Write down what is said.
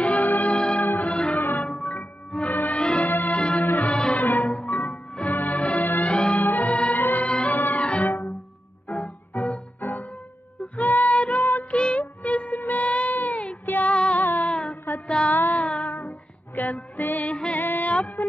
गैरों की इसमें क्या खता, करते हैं।